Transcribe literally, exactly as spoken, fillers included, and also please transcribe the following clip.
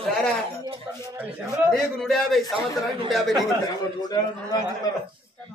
నీకు నూట యాభై సంవత్సరానికి నూట యాభై.